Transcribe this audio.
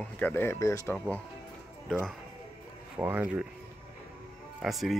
Got the ant bed stopper, the 400. I see